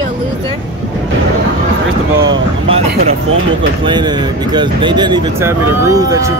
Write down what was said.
A loser. First of all, I'm about to put a formal complaint in because they didn't even tell me the rules that you